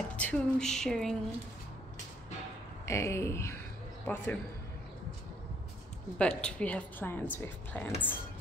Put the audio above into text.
Two sharing a bathroom. But we have plans, we have plans.